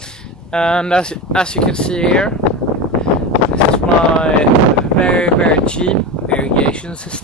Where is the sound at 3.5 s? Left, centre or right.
Left.